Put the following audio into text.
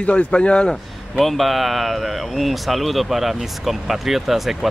En espagnol. Bon, bah, un saludo para mis compatriotas.